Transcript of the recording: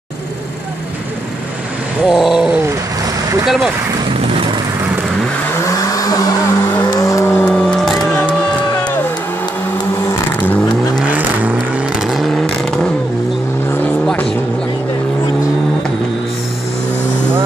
Wow! Uite-l, mă! Să-ți bagi.